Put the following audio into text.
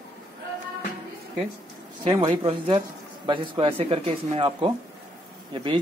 Same वही procedure, बस इसको ऐसे करके इसमें आपको ये बीज।